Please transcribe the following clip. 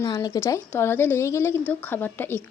না লেগে যায়। তলাতে লেগে গেলে কিন্তু খাবারটা।